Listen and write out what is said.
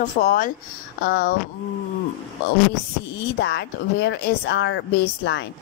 Of all, we see that where is our baseline.